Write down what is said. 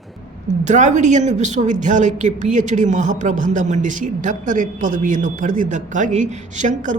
Dravidian ವಿಶ್ವವಿದ್ಯಾಲಯಕ್ಕೆ PhD ಮಹಾಪ್ರಬಂಧ ಮಂಡಿಸಿ doctorate ಪದವಿಯನ್ನು ಪಡೆದಿದ್ದಕ್ಕಾಗಿ ಶಂಕರ್.